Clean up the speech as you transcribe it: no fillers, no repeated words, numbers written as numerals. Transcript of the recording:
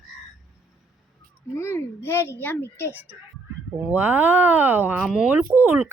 Very yummy, tasty. Wow, Amul Kool.